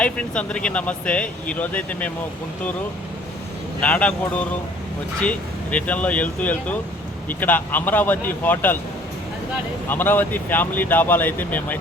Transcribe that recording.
Hi friends, అందరికీ నమస్తే. ఈరోజైతే మేము గుంటూరు నాడాకోడూరు వచ్చి రిటర్న్లో వెళ్తూ వెళ్తూ ఇక్కడ అమరావతి హోటల్, అమరావతి ఫ్యామిలీ డాబాలు అయితే మేమైతే.